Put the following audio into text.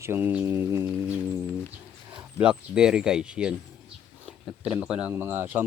Yung blackberry guys, yun. Nagtanim ako ng mga